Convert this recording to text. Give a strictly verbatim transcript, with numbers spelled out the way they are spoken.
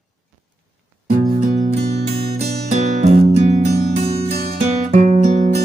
(no speech)